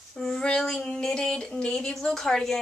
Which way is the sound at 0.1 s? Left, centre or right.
Centre.